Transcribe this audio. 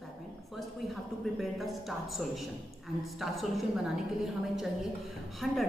First we have to prepare the starch solution, and starch solution बनाने के लिए हमें चाहिए 100